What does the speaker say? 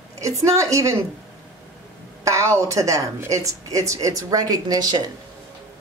It's not even bow to them. It's recognition.